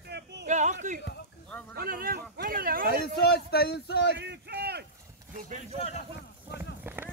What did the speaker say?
Stay inside, stay inside.